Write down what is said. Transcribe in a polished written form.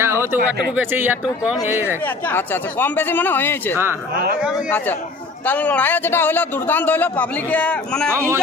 হয়তো ওয়াটুকু বেশি, ইয়ারটুকু কম, এই আর কি। আচ্ছা আচ্ছা, কম বেশি মানে হয়েছে। হ্যাঁ। আচ্ছা, তাহলে লড়াই যেটা হইলো দুর্দান্ত হইলো, পাবলিকে মানে। হ্যাঁ।